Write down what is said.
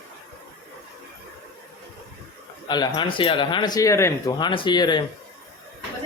અલે હાણસી, અલે હાણસી રેમ, તું હાણસી રેમ.